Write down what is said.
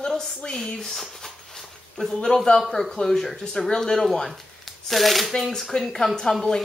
Little sleeves with a little Velcro closure, just a real little one, so that your things couldn't come tumbling